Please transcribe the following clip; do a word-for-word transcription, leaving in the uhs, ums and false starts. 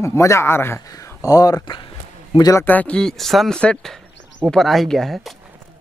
मज़ा आ रहा है। और मुझे लगता है कि सनसेट ऊपर आ ही गया है।